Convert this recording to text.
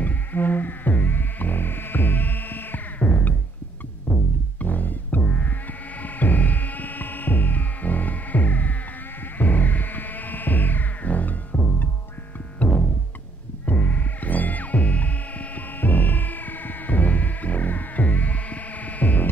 (no speech)